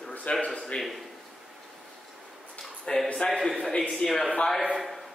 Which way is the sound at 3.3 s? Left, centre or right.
Centre.